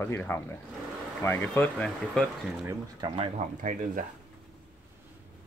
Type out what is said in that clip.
Có gì để hỏng đấy. Ngoài cái phớt này, cái phớt thì nếu mà chẳng may có hỏng thay đơn giản.